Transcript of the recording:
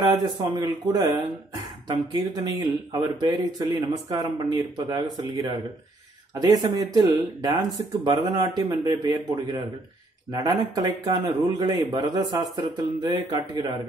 சுவாமிகள் கூட தம் கீர்த்தனையில் அவர் பெயரை சொல்லி நமஸ்காரம் பண்ணியிருப்பதாக சொல்கிறார்கள். அதே சமயத்தில் டான்ஸுக்கு பரதநாட்டியம் என்றே பெயர் போடுகிறார்கள். நடனக்கலைக்கான ரூல்களை பரத சாஸ்திரத்திலிருந்தே காட்டுகிறார்கள்.